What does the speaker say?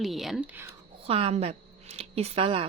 เหรียญความแบบ อิสระ